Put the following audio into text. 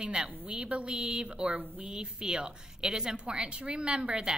That we believe or we feel. It is important to remember that.